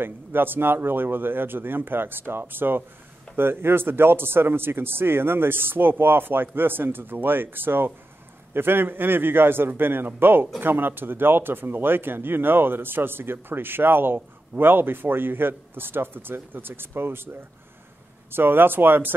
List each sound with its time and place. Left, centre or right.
0.0 s speech: right
18.3 s speech: right